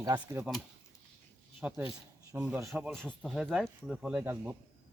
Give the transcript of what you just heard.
গাছ কীরকম সতেজ, সুন্দর, সবল, সুস্থ হয়ে যায়, ফুলে ফলে গাছ।